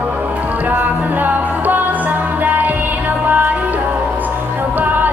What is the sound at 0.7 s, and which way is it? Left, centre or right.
Music, right.